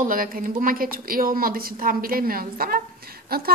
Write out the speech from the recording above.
Olarak hani bu maket çok iyi olmadığı için tam bilemiyoruz ama.